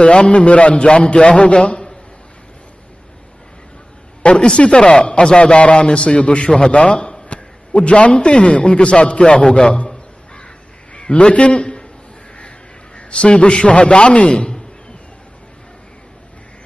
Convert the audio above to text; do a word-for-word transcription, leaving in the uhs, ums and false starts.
क़याम में मेरा अंजाम क्या होगा। और इसी तरह अज़ादारान सय्यदुश-शुहदा वो जानते हैं उनके साथ क्या होगा, लेकिन सय्यदुश-शुहदा ने।